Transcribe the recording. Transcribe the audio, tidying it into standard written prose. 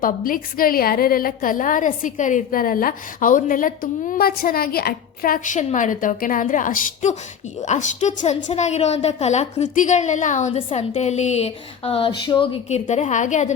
ಪಬ್ಲಿಕ್ಸ್ಗಳು ಯಾರ್ಯಾರೆಲ್ಲ ಕಲಾ ರಸಿಕರು ಇರ್ತಾರಲ್ಲ, ಅವ್ರನ್ನೆಲ್ಲ ತುಂಬ ಚೆನ್ನಾಗಿ ಅಟ್ರಾಕ್ಷನ್ ಮಾಡುತ್ತೆ, ಓಕೆನಾ? ಅಂದರೆ ಅಷ್ಟು ಅಷ್ಟು ಚೆನ್ನಾಗಿರುವಂಥ ಕಲಾಕೃತಿಗಳನ್ನೆಲ್ಲ ಆ ಒಂದು ಸಂತೆಯಲ್ಲಿ ಶೋಗಿಕ್ಕಿರ್ತಾರೆ. ಹಾಗೆ ಅದನ್ನು.